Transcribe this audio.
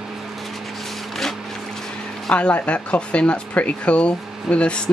I like that coffin, that's pretty cool, with a